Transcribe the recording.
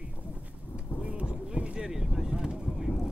Nu-i mușchi, nu-i mizerie.